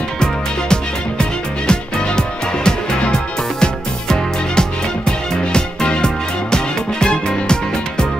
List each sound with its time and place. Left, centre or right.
0.2 s music: left